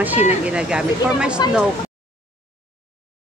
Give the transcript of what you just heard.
Machine ang ginagamit for my snow.